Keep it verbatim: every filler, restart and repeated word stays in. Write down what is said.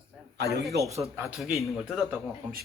아, 여기가 없어. 아, 두 개 있는 걸 뜯었다고? 그럼.